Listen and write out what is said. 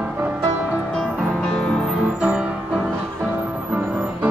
(no speech)